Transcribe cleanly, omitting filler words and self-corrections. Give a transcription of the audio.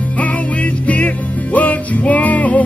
Always get what you want.